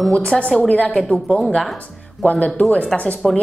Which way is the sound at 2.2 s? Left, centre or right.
Left.